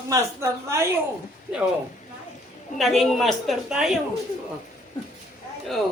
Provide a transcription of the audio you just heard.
Master tayo. Oh. Naging master tayo. Oh.